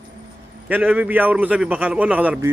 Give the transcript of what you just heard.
Yani öbür bir yavrumuza bir bakalım. O ne kadar büyük.